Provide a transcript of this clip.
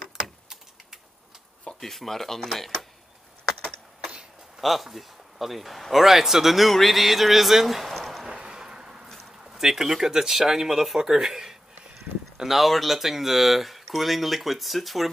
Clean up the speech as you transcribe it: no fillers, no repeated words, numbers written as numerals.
Fuck, maar aan mij. Ah, die. Ah nee. Alright, so the new radiator is in. Take a look at that shiny motherfucker. And now we're letting the cooling liquid sit for